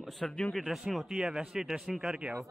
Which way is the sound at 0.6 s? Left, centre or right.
Centre.